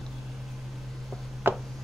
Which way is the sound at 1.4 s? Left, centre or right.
Right.